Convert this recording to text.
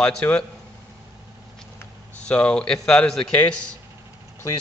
To it. So if that is the case, please.